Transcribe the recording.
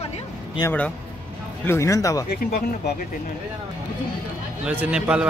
यहाँबाट हो। लु हिँड्नु नि त अब। एकछिन पर्खनु भएकै छैन। ल चाहिँ नेपाल।